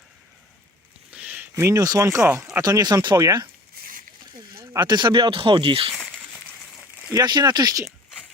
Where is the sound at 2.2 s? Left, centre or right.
Right.